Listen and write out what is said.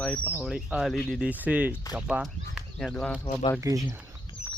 ભાઈ, પાવળી આલી દીધી છે. કપા નેદવાના થોડા બાકી છે.